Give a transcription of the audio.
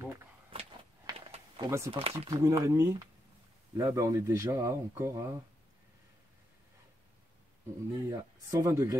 Bon bah c'est parti pour 1h30. Là bah on est déjà à, encore à... On est à 120 degrés.